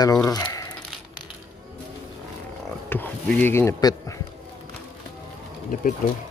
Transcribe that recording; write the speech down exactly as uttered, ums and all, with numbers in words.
Lur. Aduh, piye iki nyepit. Nyepit lho.